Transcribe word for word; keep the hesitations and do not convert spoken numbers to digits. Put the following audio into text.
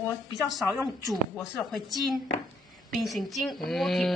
我比较少用煮，我是会煎，变成煎锅贴。